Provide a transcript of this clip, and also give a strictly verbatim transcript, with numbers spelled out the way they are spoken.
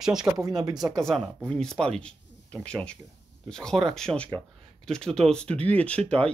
Książka powinna być zakazana, powinni spalić tą książkę. To jest chora książka. Ktoś, kto to studiuje, czyta.